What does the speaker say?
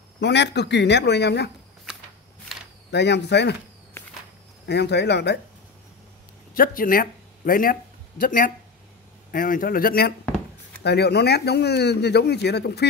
Nó nét cực kỳ nét luôn anh em nhé. Đây anh em thấy này. Anh em thấy là đấy, rất nét, lấy nét, rất nét. Anh em thấy là rất nét. Tài liệu nó nét giống như chỉ là trong phim.